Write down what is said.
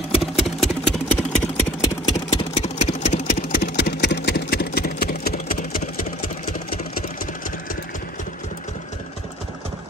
(no speech)